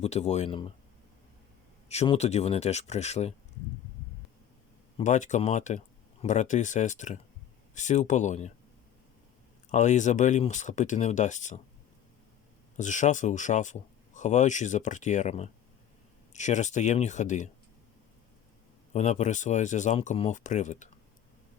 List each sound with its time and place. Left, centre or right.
0.0 s speech: left
1.9 s speech: left
4.9 s speech: left
9.6 s speech: left
12.7 s speech: left
18.9 s speech: left